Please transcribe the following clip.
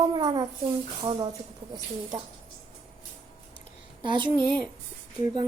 껌을 하나 좀 더 넣어주고 보겠습니다. 나중에 물방.